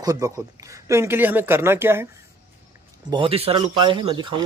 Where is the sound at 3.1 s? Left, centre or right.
Right.